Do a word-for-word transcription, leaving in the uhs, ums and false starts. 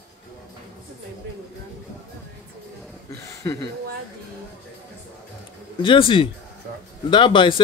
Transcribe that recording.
My brain will run. Jesse, that by.